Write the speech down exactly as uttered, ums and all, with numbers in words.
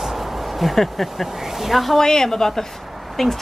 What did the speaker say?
You know how I am about the things.